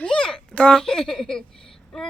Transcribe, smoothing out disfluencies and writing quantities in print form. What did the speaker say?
તો.